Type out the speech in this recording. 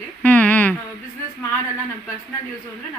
ಹ್ಮ್ ಹ್ಮ್ business ಮಾಡಲ್ಲ, ನಮ್ಮ personal use ಅಂದ್ರೆ.